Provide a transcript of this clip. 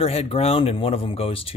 Underhead ground, and one of them goes to